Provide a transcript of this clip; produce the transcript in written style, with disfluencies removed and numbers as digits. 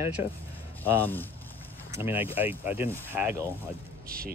Of. I mean, I didn't haggle.